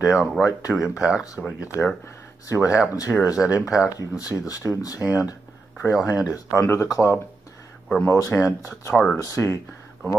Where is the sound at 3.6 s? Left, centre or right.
Centre.